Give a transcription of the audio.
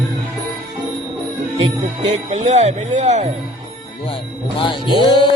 จุกจิกจุกจิกไปเรื่อยไปเรื่อย เรื่อยโอ้ไป โอ้